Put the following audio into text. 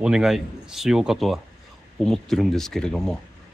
お願いしようかとは思ってるんですけれども。